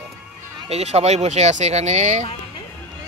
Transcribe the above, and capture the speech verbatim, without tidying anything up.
এই যে সবাই বসে আছে এখানে।